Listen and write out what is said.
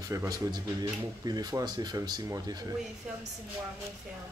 Fè, paske ou di premye fwa se fèm 6 mwa ou te fè. Wi, fèm 6 mwa mwen fè.